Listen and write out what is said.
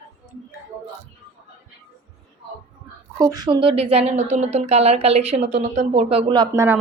খুব সুন্দর ডিজাইনের নতুন নতুন কালার কালেকশন, নতুন নতুন বোরকাগুলো আপনারা।